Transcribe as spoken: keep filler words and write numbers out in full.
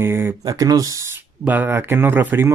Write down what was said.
Eh, ¿a qué nos, a qué nos referimos?